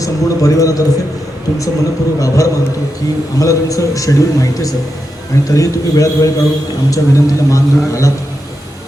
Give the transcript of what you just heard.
संपूर्ण परिवारातर्फे तुमचं मनपूर्वक आभार मानतो की आम्हाला तुमचं शेड्यूल माहिती आहे सर, आणि तरीही तुम्ही वेळात वेळ काढून आमच्या विनंतीला मान देऊन आलात.